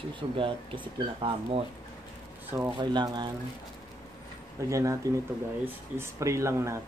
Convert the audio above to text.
Susugat kasi kinakamot. So, kailangan lagyan natin ito guys. I-spray lang natin.